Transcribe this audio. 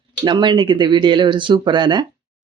நம்ம இன்னைக்கு இந்த வீடியோவில் ஒரு சூப்பரான